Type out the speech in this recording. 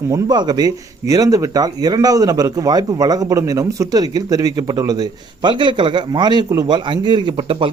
முன்பாகவே இறந்துவிட்டால் இரண்டாவது நபருக்கு வாய்ப்பு வழங்கப்படும் எனவும் சுற்றறிக்கையில் தெரிவிக்கப்பட்டுள்ளது. பல்கலைக்கழக மானியக் குழுவால் அங்கீகரிக்கப்பட்ட.